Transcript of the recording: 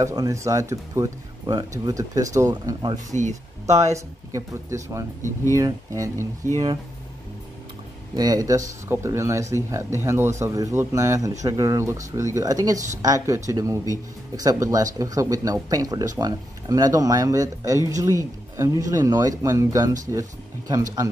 On his side to put the pistol in Arcee's thighs. You can put this one in here and in here. Yeah, it does sculpt it real nicely. The handle itself is look nice, and the trigger looks really good. I think it's accurate to the movie, except with no paint for this one. I mean, I don't mind it. I'm usually annoyed when guns just comes.